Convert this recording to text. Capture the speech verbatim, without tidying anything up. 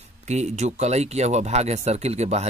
कि जो कलई किया हुआ भाग है सर्किल के बाहर।